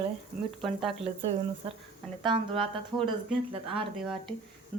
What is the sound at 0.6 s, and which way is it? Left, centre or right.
Speech, centre.